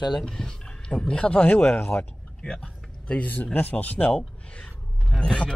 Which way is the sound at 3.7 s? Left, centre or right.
Left.